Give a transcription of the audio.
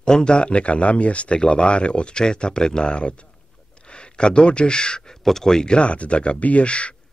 Onda neka namjeste glavare od četa pred narod. Kad dođeš pod koji grad da ga biješ,